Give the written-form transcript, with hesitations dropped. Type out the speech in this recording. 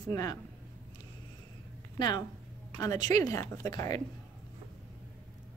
That. Now, on the treated half of the card,